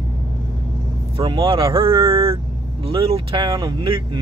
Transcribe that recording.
From what I heard, little town of Newton